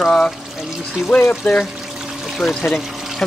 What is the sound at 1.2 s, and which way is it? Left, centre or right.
Speech, left.